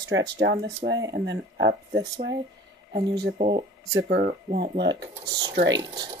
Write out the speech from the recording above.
Stretch down this way and then up this way, and your zipper won't look straight.